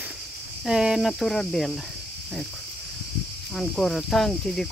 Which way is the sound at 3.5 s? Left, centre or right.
Centre.